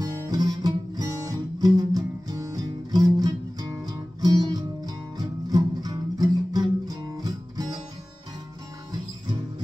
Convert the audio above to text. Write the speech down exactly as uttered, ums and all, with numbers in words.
(no speech)